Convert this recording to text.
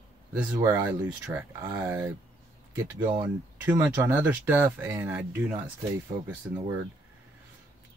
This is where I lose track. I get to going too much on other stuff and I do not stay focused in the Word.